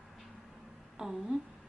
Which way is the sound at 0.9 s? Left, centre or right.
Centre.